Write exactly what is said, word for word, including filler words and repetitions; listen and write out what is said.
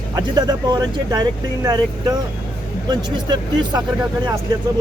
अजितदादा पवारांचे direct indirect पंचवीस ते तीस साखर कारखाने असल्याचं.